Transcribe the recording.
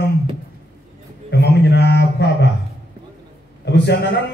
Ɛma mo nyinaa kɔ aba. Abusua nananom.